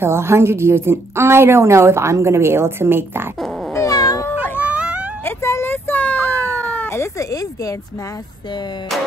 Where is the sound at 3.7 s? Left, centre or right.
Left.